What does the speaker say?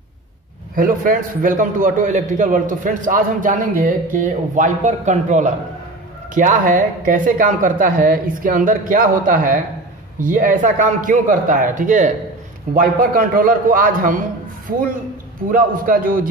Hello friends, welcome to auto electrical world. तो friends, आज हम जानेंगे कि वाइपर कंट्रोलर क्या है, कैसे काम करता है, इसके अंदर क्या होता है, ये ऐसा काम क्यों करता है। ठीक है, वाइपर कंट्रोलर को आज हम फुल पूरा उसका जो